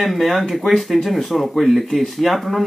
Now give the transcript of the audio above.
M, anche queste in genere sono quelle che si aprono.